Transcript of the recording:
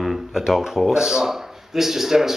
Adult horse. That's right. This just demonstrates.